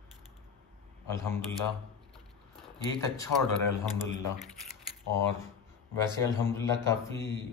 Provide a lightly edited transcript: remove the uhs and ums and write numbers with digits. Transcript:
अल्हम्दुलिल्लाह ये एक अच्छा ऑर्डर है अल्हम्दुलिल्लाह। और वैसे अल्हम्दुलिल्लाह काफ़ी।